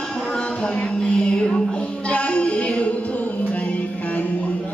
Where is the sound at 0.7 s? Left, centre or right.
Left.